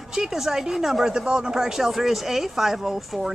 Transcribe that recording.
Chica's ID number at the Baldwin Park Shelter is A5049.